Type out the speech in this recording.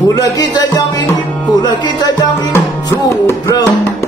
Pulakita Jamini, Pulakita Jamini, Shubhra.